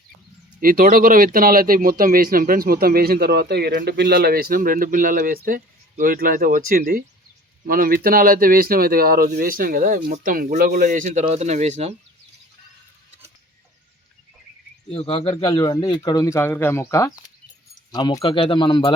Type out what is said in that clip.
ఈ తోటకూర విత్తనాలు అయితే మొత్తం వేసినాం ఫ్రెండ్స్. మొత్తం వేసిన తర్వాత ఈ రెండు బిళ్ళల్లో వేసినాం. రెండు బిళ్ళల్లో వేస్తే ఇగో ఇట్లా అయితే వచ్చింది. మనం విత్తనాలు అయితే వేసినాం, అయితే ఆ రోజు వేసినాం కదా, మొత్తం గుల్ల గుల్ల చేసిన తర్వాతనే వేసినాం. ఈ కాకరకాయలు చూడండి, ఇక్కడ ఉంది కాకరకాయ మొక్క. ఆ మొక్కకైతే మనం బలం.